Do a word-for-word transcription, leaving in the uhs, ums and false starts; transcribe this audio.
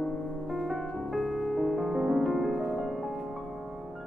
(no speech)